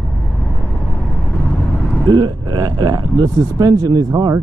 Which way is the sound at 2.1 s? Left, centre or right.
Right.